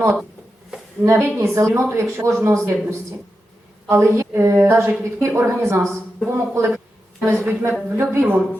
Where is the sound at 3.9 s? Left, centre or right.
Right.